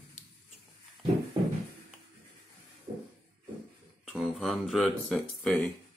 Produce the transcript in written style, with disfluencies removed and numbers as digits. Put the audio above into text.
1200, 60.